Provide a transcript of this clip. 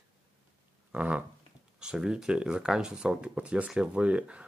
Ага. Что видите, заканчивается, вот если вы